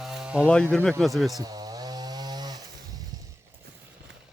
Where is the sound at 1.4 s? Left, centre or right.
Right.